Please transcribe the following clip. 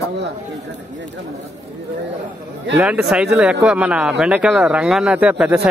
ఇలాంటి సైజులు ఎక్కువ మన బెండకాయల రంగాన్ని అయితే పెద్ద సైజు.